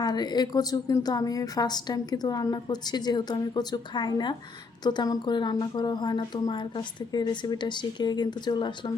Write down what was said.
আর এই কচু কিন্তু আমি ফার্স্ট টাইম কিন্তু রান্না করছি, যেহেতু আমি কচু খাই না, তো তেমন করে রান্না করা হয় না। তো মায়ের কাছ থেকে রেসিপিটা শিখে কিন্তু চলে আসলাম।